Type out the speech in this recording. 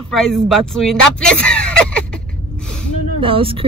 Price is battle in that place. That was crazy.